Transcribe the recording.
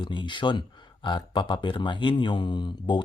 Donation at papapirmahin yung